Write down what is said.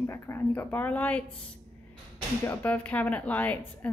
Back around, you got bar lights, you got above cabinet lights, and